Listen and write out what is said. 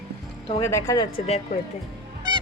তোমাকে দেখা যাচ্ছে, দেখো এতে।